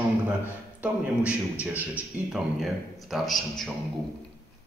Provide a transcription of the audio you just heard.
To mnie musi ucieszyć i to mnie w dalszym ciągu.